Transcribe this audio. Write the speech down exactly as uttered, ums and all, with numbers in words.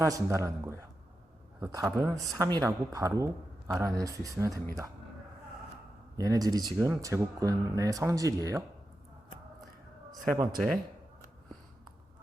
사라진다라는 거예요. 그래서 답은 삼이라고 바로 알아낼 수 있으면 됩니다. 얘네들이 지금 제곱근의 성질이에요. 세 번째.